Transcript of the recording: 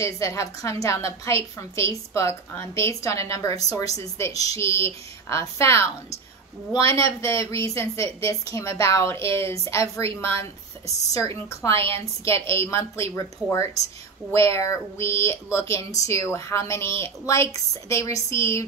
That have come down the pipe from Facebook based on a number of sources that she found. One of the reasons that this came about is every month certain clients get a monthly report where we look into how many likes they received.